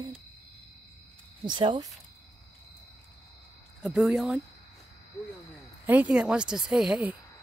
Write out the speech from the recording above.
Himself? A bouyon? Anything that wants to say hey.